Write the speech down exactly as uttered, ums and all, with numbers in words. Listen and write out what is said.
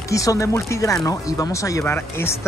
Aquí son de multigrano y vamos a llevar esta.